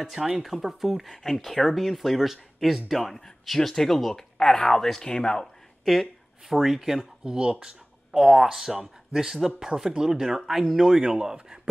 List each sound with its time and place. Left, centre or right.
0.0 s speech: centre
1.0 s speech: centre
5.1 s speech: centre
6.5 s speech: centre
7.2 s speech: right